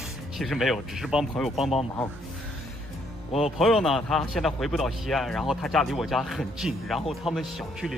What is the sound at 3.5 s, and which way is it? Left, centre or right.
Speech, centre.